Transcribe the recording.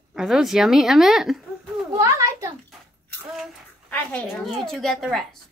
Are those yummy, Emmett? Well, I like them. I hate them. You two get the rest.